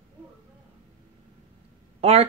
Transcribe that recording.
R.